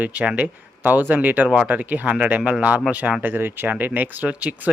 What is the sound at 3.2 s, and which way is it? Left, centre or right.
Speech, right.